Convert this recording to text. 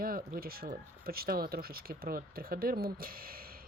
Я вирішила, почитала трошечки про триходерму.